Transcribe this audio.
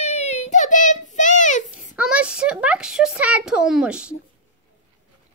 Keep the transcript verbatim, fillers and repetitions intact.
Tadı enfes. Ama şu, bak şu sert olmuş.